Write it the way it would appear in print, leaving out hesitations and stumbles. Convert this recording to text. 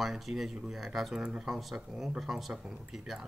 Y ကြီးနဲ့ယူလို့ရတယ်။ဒါဆိုရင်2019 2019လို့အဖြေပြ